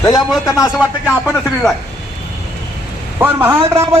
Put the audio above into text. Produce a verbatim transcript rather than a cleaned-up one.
त्याच्यामुळे त्यांना असं वाटतं की आपणच लीडर आहे. पण महाराष्ट्रामध्ये.